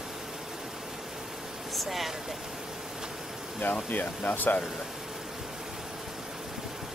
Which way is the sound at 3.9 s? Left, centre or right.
Left.